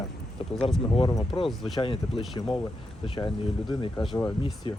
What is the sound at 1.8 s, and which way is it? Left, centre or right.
Speech, centre.